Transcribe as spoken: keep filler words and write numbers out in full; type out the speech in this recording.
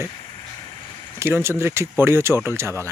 কিরণচন্দ্রের ঠিক পরেই হচ্ছে অটল চা বাগান।